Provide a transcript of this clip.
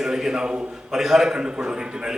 ನಾವು ಪರಿಹಾರ ಕಂಡುಕೊಳ್ಳುವ ನಿಟ್ಟಿನಲ್ಲಿ.